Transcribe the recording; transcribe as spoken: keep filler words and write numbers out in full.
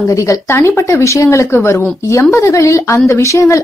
சங்கதிகள். தனிப்பட்ட விஷயங்களுக்கு வருவோம். எண்பதுகளில் அந்த விஷயங்கள்.